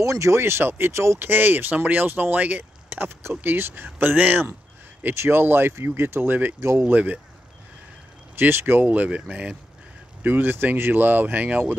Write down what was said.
Enjoy yourself. It's okay if somebody else don't like it. Tough cookies for them. It's your life. You get to live it. Go live it. Just go live it, man. Do the things you love. Hang out with